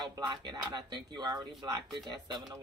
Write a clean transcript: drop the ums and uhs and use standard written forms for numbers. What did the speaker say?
Block it out. I think you already blocked it. That Seven of